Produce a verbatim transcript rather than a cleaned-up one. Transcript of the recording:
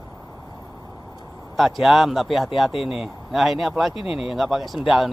Tajam, tapi hati-hati nih. Nah, ini apalagi nih, nih nggak pakai sendal.